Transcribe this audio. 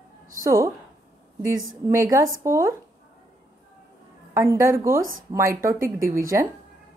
So this megaspore undergoes mitotic division.